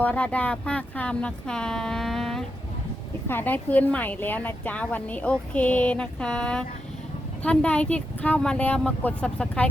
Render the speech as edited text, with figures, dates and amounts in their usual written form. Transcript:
รดาผ้าคามนะคะ นี่ค่ะได้พื้นใหม่แล้วนะจ๊ะวันนี้โอเคนะคะ ท่านใดที่เข้ามาแล้วมากด subscribe.